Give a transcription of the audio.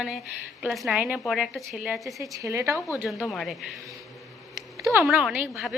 মানে ক্লাস 9-এ পড়ে একটা ছেলে আছে, সেই ছেলেটাও পর্যন্ত মারে। তো আমরা অনেকভাবে।